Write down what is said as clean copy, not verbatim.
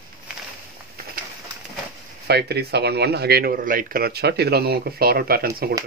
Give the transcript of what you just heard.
5371 again ஒரு light colour chart. இதில் வந்து உங்களுக்கு ஃப்ளாரல் பேட்டர்ன்ஸும் கொடுத்துருக்காங்க.